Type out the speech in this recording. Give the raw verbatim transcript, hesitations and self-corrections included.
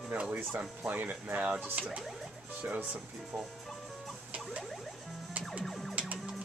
You know, at least I'm playing it now just to show some people.